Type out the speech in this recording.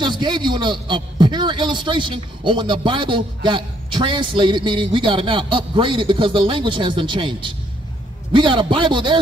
Just gave you a pure illustration on when the Bible got translated, meaning we got to now upgrade it because the language has been changed. We got a Bible there.